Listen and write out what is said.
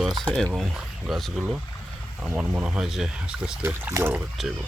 আছে এবং গাছগুলো আমার মনে হয় যে আস্তে আস্তে বড় হচ্ছে। এবং